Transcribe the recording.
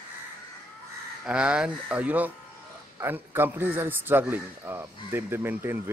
And and companies are struggling. They maintain